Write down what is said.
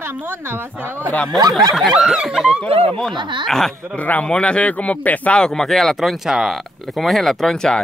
Ramona va a ser ahora. Ramona, la doctora Ramona. Ajá. Ah, Ramona se ve como pesado, como aquella la troncha. ¿Cómo es la troncha?